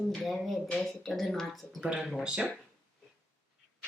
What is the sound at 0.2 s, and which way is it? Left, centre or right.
A woman's voice, centre.